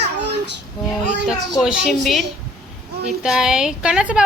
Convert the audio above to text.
हो, इथं कोशिंबीर, इथं आहे कणाचं.